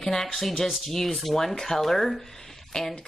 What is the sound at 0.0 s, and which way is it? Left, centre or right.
Speech, centre.